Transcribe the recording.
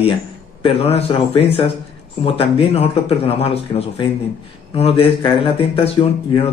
Perdona nuestras ofensas, como también nosotros perdonamos a los que nos ofenden. No nos dejes caer en la tentación y líbranos.